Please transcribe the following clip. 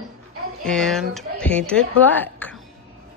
and paint it black.